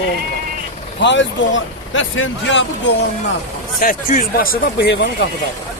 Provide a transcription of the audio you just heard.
Payız doğan və sentyabr doğanlar. 800 başı da bu heyvanın qapıdadır.